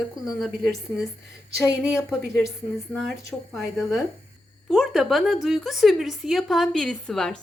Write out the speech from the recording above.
Kullanabilirsiniz. Çayını yapabilirsiniz. Nar çok faydalı. Burada bana duygu sömürüsü yapan birisi var.